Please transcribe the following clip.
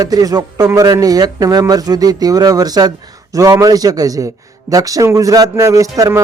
31 October અને 1 November સુધી તીવ્ર વરસાદ જોવા મળી શકે છે. દક્ષિણ ગુજરાતના વિસ્તારમાં.